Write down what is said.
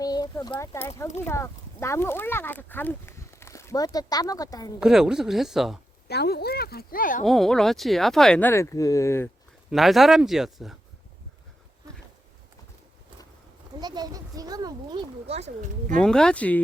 그 뭐였더라, 저기서 나무 올라가서 감 뭐였더 따먹었다는데. 그래, 우리도 그랬어. 나무 올라갔어요. 어, 올라갔지. 아빠 옛날에 그 날다람쥐였어. 근데 지금은 몸이 무거워서 못 가. 뭔가지.